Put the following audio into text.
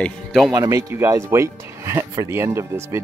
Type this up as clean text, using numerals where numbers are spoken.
I don't want to make you guys wait for the end of this video.